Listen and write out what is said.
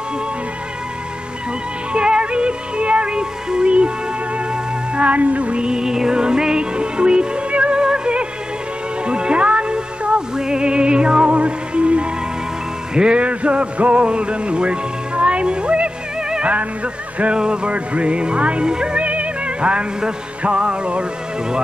Kisses so cherry, cherry sweet, and we'll make sweet music to dance away our feet. Here's a golden wish. I'm wishing. And a silver dream. I'm dreaming. And a star or two.